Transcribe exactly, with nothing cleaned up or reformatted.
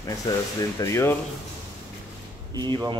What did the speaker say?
Mesas de interior. Y vamos.